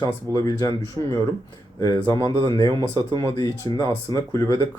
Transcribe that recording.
Şansı bulabileceğini düşünmüyorum. Zamanda da Neoma satılmadığı için de aslında kulübede.